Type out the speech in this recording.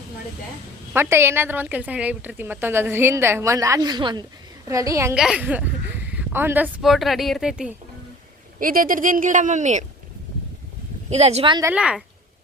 ಮಾಡಿದ್ದೆ. ಒಟ್ಟು ಏನಾದ್ರೂ ಒಂದು ಕೆಲಸ ಹೇಳಿಬಿಟ್ಟಿರ್ತಿ, ಮತ್ತೊಂದು ಅದ್ರ ಹಿಂದೆ ಒಂದು ಆದ್ಮೇಲೆ ಒಂದು ರೆಡಿ, ಹಂಗ on the spot ready ಇರ್ತೈತಿ. ಇದು ಎದ್ರದ್ದೇನು ಗಿಡ ಮಮ್ಮಿ? ಇದು ಅಜ್ವಾನ್ದಲ್ಲ?